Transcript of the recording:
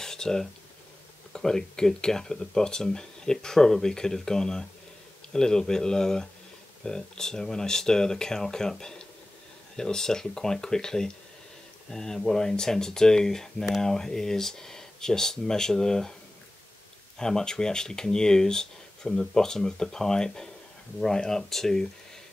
Quite a good gap at the bottom. It probably could have gone a little bit lower, but when I stir the kalk up, it'll settle quite quickly. What I intend to do now is just measure how much we actually can use from the bottom of the pipe right up to